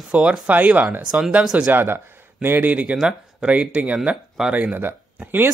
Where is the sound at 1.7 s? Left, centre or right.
Right.